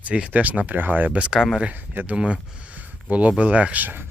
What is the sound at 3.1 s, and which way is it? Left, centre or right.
Speech, centre.